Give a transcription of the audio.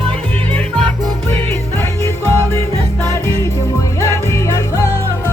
Літа купить, та й ніколи не старіть, моя мрія.